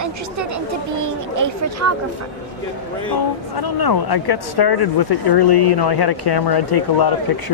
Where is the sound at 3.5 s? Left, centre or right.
Left.